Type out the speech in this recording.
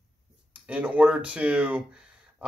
In order to